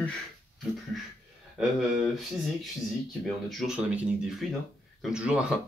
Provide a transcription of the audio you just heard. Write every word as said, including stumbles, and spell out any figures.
De plus. Euh, physique, physique, eh bien, on est toujours sur la mécanique des fluides, hein. Comme toujours,